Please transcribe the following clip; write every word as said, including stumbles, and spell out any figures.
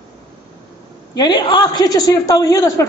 यानी अख चीज सिर्फ तौहीदस पे।